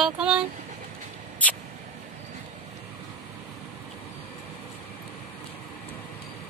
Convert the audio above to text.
Come on.